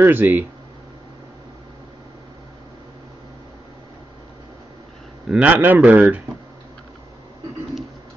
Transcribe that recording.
Jersey. Not numbered.